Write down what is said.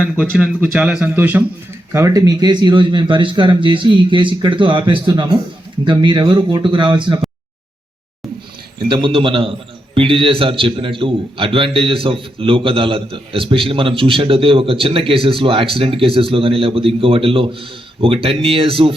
వచ్చినందుకు చాలా సంతోషం. కాబట్టి మీ కేసు ఈరోజు మేము పరిష్కారం చేసి ఈ కేసు ఇక్కడితో ఆపేస్తున్నాము. ఇంకా మీరెవరు కోర్టుకు రావాల్సిన ఇంతకుముందు మన పీడీజే సార్ చెప్పినట్టు advantages of Lok Adalat, especially మనం చూసినట్టయితే ఒక చిన్న కేసెస్లో, యాక్సిడెంట్ కేసెస్లో కానీ లేకపోతే ఇంకో వాటిల్లో ఒక 10 years.